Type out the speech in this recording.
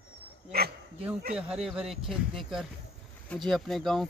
ये गेहूं के हरे भरे खेत देखकर मुझे अपने गांव।